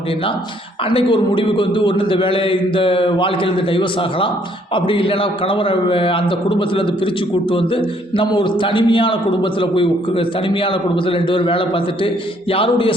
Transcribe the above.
அப்படின்னா அன்னைக்கு ஒரு முடிவுக்கு வந்து ஒன்று இந்த வேலையை இந்த வாழ்க்கையிலேருந்து டைவர்ஸ் ஆகலாம். அப்படி இல்லைன்னா கணவரை அந்த குடும்பத்திலேருந்து பிரித்து கூட்டு வந்து நம்ம ஒரு தனிமையான குடும்பத்தில் போய் தனிமையான குடும்பத்தில் ரெண்டு பேரும் வேலை பார்த்துட்டு யாருடைய.